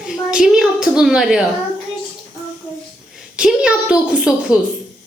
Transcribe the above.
Kim yaptı bunları? Alkış, alkış. Kim yaptı okus okus?